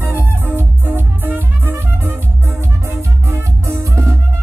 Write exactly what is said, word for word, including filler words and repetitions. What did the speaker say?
(no speech)